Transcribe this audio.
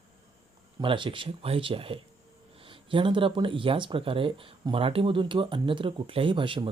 मला शिक्षक व्हायचे आहे. यानंतर आपण याच प्रकारे मराठीमधून किंवा अन्यत्र कुठल्याही भाषेमधून.